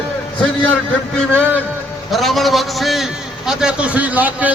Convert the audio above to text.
Senior deputy mayor Raman Bakshi اتے تسیں علاقے۔